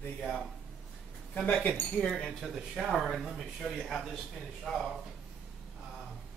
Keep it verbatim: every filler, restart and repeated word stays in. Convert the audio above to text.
The, um, come back in here into the shower and let me show you how this finished off. Uh,